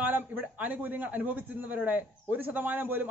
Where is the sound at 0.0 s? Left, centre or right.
Right.